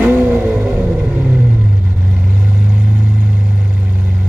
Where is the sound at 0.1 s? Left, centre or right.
Right.